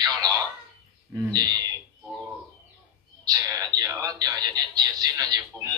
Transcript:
Zog los. Ces kuv txawm hais tias, tias yog dej txias xwb no ces kuv mus.